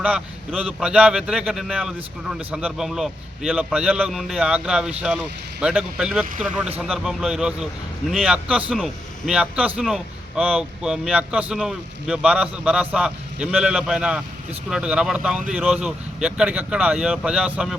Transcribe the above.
కూడా ఈరోజు ప్రజా వ్యతిరేక నిర్ణయాలు తీసుకున్నటువంటి సందర్భంలో ఇలా ప్రజల నుండి ఆగ్రహ విషయాలు బయటకు పెళ్ళివెక్కుతున్నటువంటి సందర్భంలో ఈరోజు మీ అక్కసును భరాసా ఎమ్మెల్యేల పైన తీసుకున్నట్టు కనబడతా ఉంది. ఈరోజు ఎక్కడికక్కడ ప్రజాస్వామ్య.